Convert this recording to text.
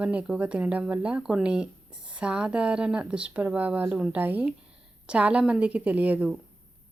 ఎక్కువగా తినడం వల్ల కొన్ని సాధారణ దుష్ప్రభావాలు ఉంటాయి. చాలామందికి తెలియదు.